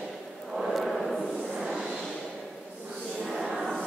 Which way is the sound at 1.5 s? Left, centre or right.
Centre.